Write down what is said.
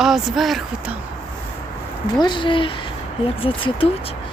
А зверху там. Боже, як зацвітуть.